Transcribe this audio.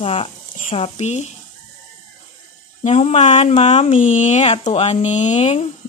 Sa Shopee. Nya human, mami, ato aning.